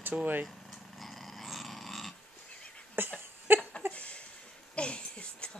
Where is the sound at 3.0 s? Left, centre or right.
Right.